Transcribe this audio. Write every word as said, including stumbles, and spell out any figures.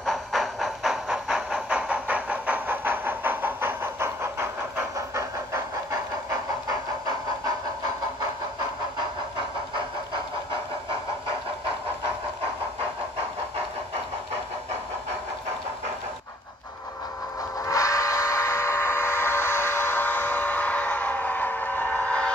(no speech)